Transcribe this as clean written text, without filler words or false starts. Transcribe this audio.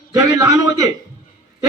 ज्यावेळी लहान होते.